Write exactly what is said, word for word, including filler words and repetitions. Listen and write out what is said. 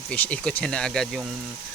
Fish, ikot niya na agad yung.